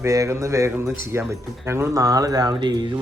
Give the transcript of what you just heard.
വേഗം വേഗം ചെയ്യാൻ പറ്റും. ഞങ്ങൾ നാളെ രാവിലെ 7.